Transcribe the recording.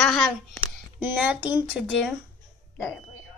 I have nothing to do.